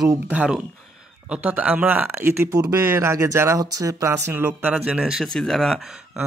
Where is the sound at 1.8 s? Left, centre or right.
Right.